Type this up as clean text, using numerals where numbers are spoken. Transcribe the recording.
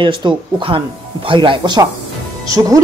जस्तो उखान भइरहेको छ। सुगौली।